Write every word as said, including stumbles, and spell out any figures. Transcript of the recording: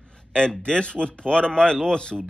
And this was part of my lawsuit.